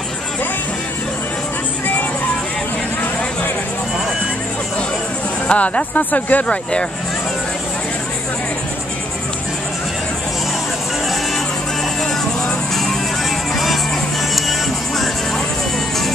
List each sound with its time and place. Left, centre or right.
5.5 s speech: left
6.4 s speech: left